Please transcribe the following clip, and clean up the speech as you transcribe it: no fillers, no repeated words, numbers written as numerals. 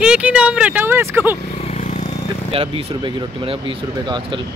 एक ही नाम रटा हुआ है इसको। कह रहा 20 रुपए की रोटी, मैंने कहा 20 रुपए का आजकल।